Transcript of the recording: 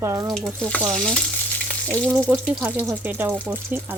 করানো, গোসল করানো, এগুলো করছি, ফাঁকে ফাঁকে এটাও করছি। আর